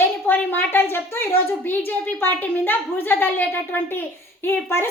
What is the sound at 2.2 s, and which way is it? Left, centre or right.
A woman's voice, left.